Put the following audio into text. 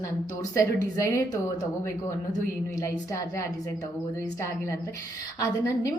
ನಾನು ತೋರಿಸ್ತಾ ಇರೋ ಡಿಸೈನೇ ತೊಗೋಬೇಕು ಅನ್ನೋದು ಏನೂ ಇಲ್ಲ. ಇಷ್ಟ ಆದರೆ ಆ ಡಿಸೈನ್ ತೊಗೋಬೋದು, ಇಷ್ಟ ಆಗಿಲ್ಲ ಅಂದರೆ ಅದನ್ನು ನಿಮ್ಮ.